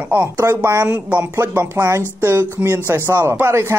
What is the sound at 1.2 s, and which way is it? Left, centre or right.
A man's voice, right.